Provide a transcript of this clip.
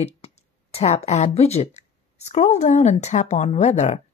Tap Add Widget. Scroll down and tap on Weather.